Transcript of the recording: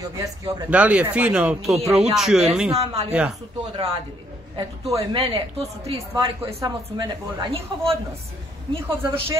Vjerski obred. Da li je fino to proučio ili nije? Ja ne znam, ali oni su to odradili. Eto, to je mene, to su tri stvari koje samo su mene bolile. A njihov odnos, njihov završetak.